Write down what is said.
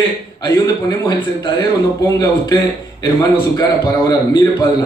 Ahí donde ponemos el sentadero, no ponga usted, hermano, su cara para orar. Mire para adelante.